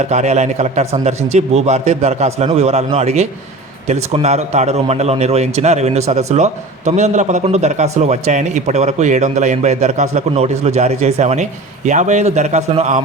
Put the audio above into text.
కార్యాలయాన్ని కలెక్టర్ సందర్శించి భూభారతి దరఖాస్తులను వివరాలను అడిగి తెలుసుకున్నారు. తాడూరు మండలం నిర్వహించిన రెవెన్యూ సదస్సులో 911 దరఖాస్తులు వచ్చాయని, ఇప్పటి వరకు 785 దరఖాస్తులకు నోటీసులు జారీ చేశామని, 55 దరఖాస్తులను